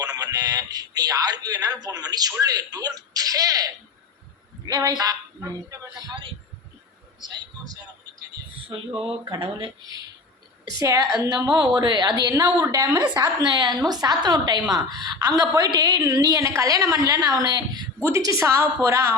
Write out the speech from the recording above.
Phone பண்ணு, நீ யாருக்கு வேணாலும் ஃபோன் பண்ணி சொல்லு, don't care. ஏ வை. மாதிரி சைக்கோ சேலம் கிடையாது. ஐயோ கடவுளே. என்னமோ ஒரு அது என்ன ஊர் டேமு, என்னமோ சாத்தனூர் டைமா. அங்கே போயிட்டு நீ என்னை கல்யாணம் பண்ணல, நான் அவனு குதிச்சு சாக போகிறேன்.